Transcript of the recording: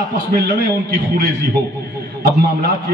आपस में लड़े, उनकी खूरेजी हो। अब मामला।